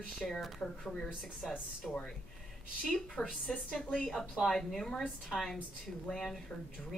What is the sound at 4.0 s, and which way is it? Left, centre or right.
A woman's voice, centre.